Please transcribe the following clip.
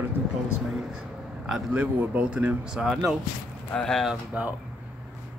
Through Postmates. I deliver with both of them, so I know I have about